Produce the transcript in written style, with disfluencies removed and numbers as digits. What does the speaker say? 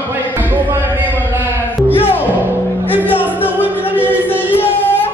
I go by the name of Laz. Yo, if y'all still with me, let me hear you say yeah.